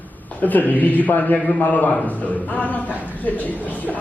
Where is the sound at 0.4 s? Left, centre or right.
Left.